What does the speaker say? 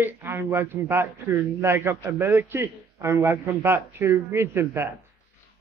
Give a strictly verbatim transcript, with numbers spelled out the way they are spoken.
And welcome back to Leg Up Ability, and welcome back to Reason Best.